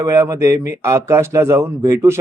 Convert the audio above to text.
वेळामध्ये मी आकाशला जाऊन भेटू.